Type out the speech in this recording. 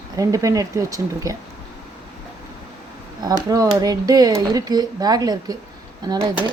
ரெண்டு பென் எடுத்து வச்சுட்டுருக்கேன். அப்புறம் ரெட்டு இருக்குது, பேக்கில் இருக்குது. அதனால் இது.